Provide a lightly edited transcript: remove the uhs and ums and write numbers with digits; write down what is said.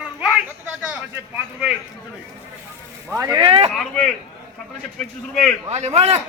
रुपये, 1705 रुपये, 10 रुपये, 1725 रुपये.